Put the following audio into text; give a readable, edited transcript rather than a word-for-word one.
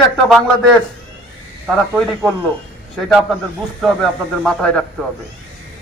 একটা বাংলাদেশ তারা তৈরি করলো, সেটা আপনাদের বুঝতে হবে, আপনাদের মাথায় রাখতে হবে।